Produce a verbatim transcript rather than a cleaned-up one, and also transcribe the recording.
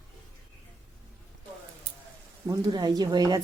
বন্ধুরা, এই যে হয়ে গেছে।